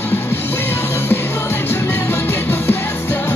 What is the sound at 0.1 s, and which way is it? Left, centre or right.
Music, left.